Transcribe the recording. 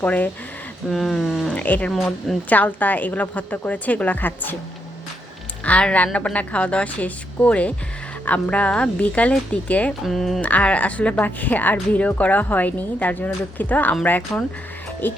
তারপরে এটার মধ্যে চালতা এগুলো ভর্তা করেছে, এগুলো খাচ্ছি। আর রান্নাবান্না খাওয়া দাওয়া শেষ করে আমরা বিকালের দিকে, আর আসলে বাকি আর ভিডিও করা হয়নি, তার জন্য দুঃখিত। আমরা এখন।